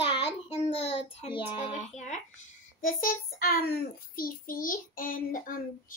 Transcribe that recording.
Dad in the tent over here. This is Fifi and.